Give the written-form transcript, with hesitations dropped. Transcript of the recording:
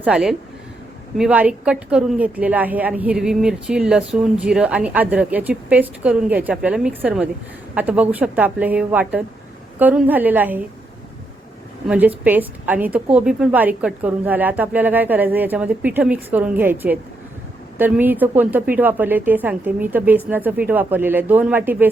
चालेल. मी बारीक कट करून घेतलेलं आहे आणि हिरवी मिरची, लसूण, जिरं आणि अद्रक याची पेस्ट करून घ्यायची आपल्याला मिक्सरमध्ये. आता बघू शकता, आपलं हे वाटण करून झालेलं आहे, म्हणजेच पेस्ट. आणि इथं कोबी पण बारीक कट करून झालं. आता आपल्याला काय करायचं, याच्यामध्ये पिठं मिक्स करून घ्यायची आहेत. तर मी इथं कोणतं पीठ वापरले ते सांगते. मी इथं बेसनाचं पीठ वापरलेलं आहे. 2 वाटी.